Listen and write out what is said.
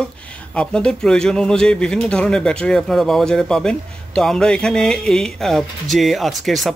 আপনাদের প্রয়োজন অনুযায়ী বিভিন্ন ধরনের ব্যাটারি আপনারা বাজারে পাবেন। তো আমরা এখানে এই যে আজকের।